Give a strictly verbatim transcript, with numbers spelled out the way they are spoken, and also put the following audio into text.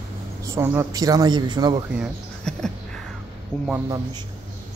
Sonra pirana gibi, şuna bakın ya. Ummanlanmış.